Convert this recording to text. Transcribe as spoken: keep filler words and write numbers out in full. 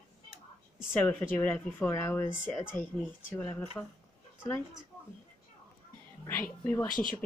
So if I do it every four hours, it'll take me to eleven o'clock tonight. Right, my washing should be